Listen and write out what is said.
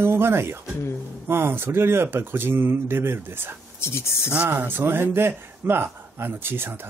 動かないよ。うん、それよりはやっぱり個人レベルでさ、自立するしかない。その辺で、まあ、小さな